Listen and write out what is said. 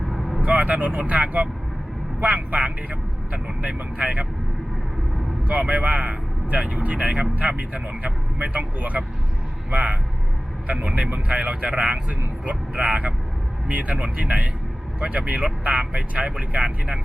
ก็ถนนหนทางก็ กว้างขวางดีครับ ถนนในเมืองไทยครับ ก็ไม่ว่าจะอยู่ที่ไหนครับ ถ้ามีถนนครับ ไม่ต้องกลัวครับ ว่า ถนนในเมืองไทยเราจะร้างซึ่งรถราครับ มีถนนที่ไหน ก็จะมีรถตามไปใช้บริการที่นั่น